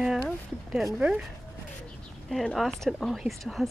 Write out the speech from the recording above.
Have Denver and Austin. Oh, he still has